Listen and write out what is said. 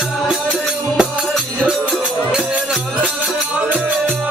(no speech)